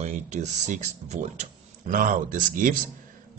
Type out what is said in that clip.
0.6 volt. Now this gives